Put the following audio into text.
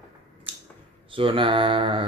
Rồi là.